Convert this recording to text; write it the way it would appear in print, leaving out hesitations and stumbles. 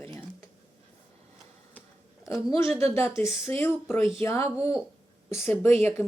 Варіант. Може додати сил прояву себе як.